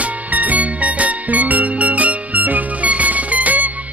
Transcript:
(no speech)